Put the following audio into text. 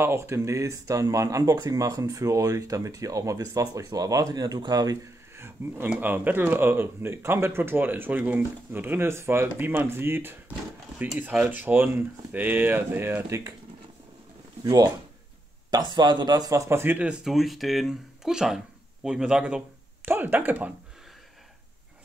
Auch demnächst dann mal ein Unboxing machen für euch, damit ihr auch mal wisst, was euch so erwartet in der Drukhari. Combat Patrol, Entschuldigung, so drin ist, weil wie man sieht, sie ist halt schon sehr, sehr dick. Ja, das war so das, was passiert ist durch den Gutschein, wo ich mir sage so, toll, danke Pan.